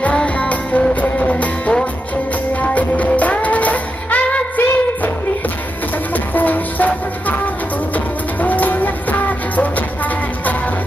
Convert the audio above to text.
热闹的我只要一个人安安静静的，怎么会说话？不要猜，不要太靠。